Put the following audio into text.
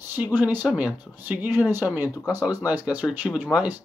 Siga o gerenciamento. Seguir o gerenciamento com a sala de sinais que é assertiva demais,